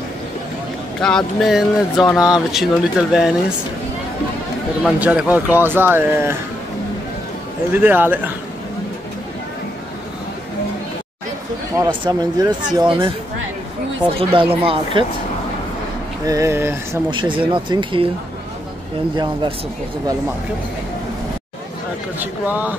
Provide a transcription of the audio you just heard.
Cadman, zona vicino Little Venice, per mangiare qualcosa è l'ideale. Ora stiamo in direzione Portobello Market e siamo scesi a Notting Hill e andiamo verso Portobello Market. Eccoci qua.